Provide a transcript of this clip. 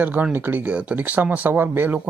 ગણ નીકળી ગયો હતો. રિક્ષામાં સવાર બે લોકો.